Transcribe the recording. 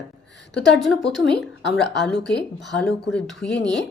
তো তার জন্য প্রথমেই আমরা আলুকে ভালো করে ধুয়ে নিয়ে।